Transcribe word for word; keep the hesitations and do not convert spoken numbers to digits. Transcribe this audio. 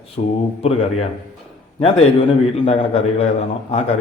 Super കറിയാണ്. ഞാൻ തേജുവിന് വീട്ടിലുണ്ടാക്കുന്ന കറികൾ ഏതാണോ ആ കറി.